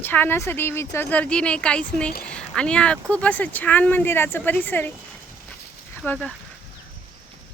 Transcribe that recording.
छान असं देवीचं, गर्दी नाही, काहीच नाही आणि हा खूप असं छान मंदिराचं परिसर आहे बघा.